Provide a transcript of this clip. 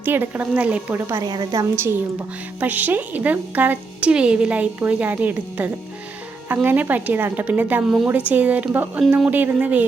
എടുക്കണം എന്നല്ലേ എപ്പോഴും പറയാറ് ദം ചെയ്യുമ്പോൾ. പക്ഷേ ഇത് കറക്റ്റ് വേവിലായിപ്പോയി ഞാൻ എടുത്തത്. അങ്ങനെ പറ്റിയതാണ് കേട്ടോ. പിന്നെ ദമ്മും കൂടി ചെയ്ത് വരുമ്പോൾ ഒന്നും കൂടി ഇരുന്ന്.